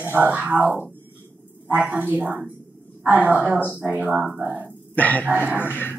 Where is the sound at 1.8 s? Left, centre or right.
Right.